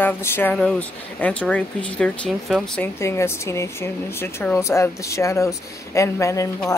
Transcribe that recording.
Out of the Shadows, and it's a rated PG-13 film, same thing as Teenage Mutant Ninja Turtles Out of the Shadows and Men in Black.